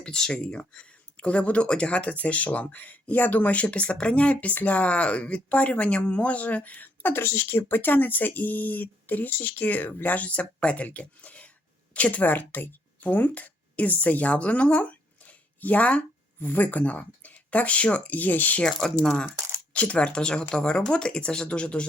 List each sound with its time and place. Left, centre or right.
0.0 s speech: centre
18.6 s speech: centre